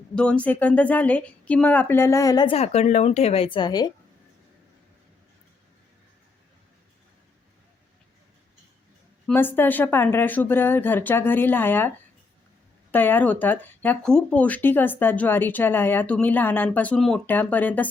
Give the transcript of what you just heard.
2 second झाले की मग आपल्याला ह्याला झाकण लावून ठेवायचं आहे. मस्त अशा पांढऱ्या शुभ्र घरच्या घरी लाह्या तयार होतात. ह्या खूप पौष्टिक असतात ज्वारीच्या लाह्या. तुम्ही लहानांपासून मोठ्यांपर्यंत.